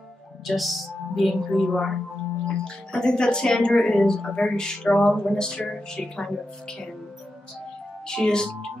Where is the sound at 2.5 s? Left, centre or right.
Centre.